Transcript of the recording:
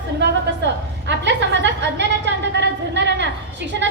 सुनवावं कसं? आपल्या समाजात अज्ञानाच्या अंधकारात झुरणाऱ्यांना शिक्षणाची.